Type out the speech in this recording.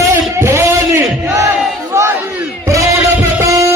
Bhavani, Praudh Pratap.